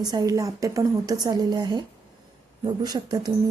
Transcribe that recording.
साईडला आप्पे पण होतच आलेले आहे, बघू शकता तुम्ही.